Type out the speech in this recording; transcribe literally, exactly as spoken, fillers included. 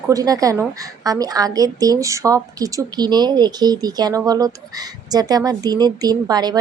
করি না কেন, আমি আগের দিন সব কিছু কিনে রেখেই দিই। কেন বলো তো? যাতে আমার দিনের দিন বারে বারে।